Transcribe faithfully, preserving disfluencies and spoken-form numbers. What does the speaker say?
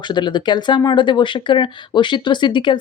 ಔಷಧಿ ಅದು ಕೆಲಸ ಮಾಡೋದೇ ವಶೀಕರಣ, ವಶಿತ್ವ ಸಿದ್ಧಿ ಕೆಲಸ.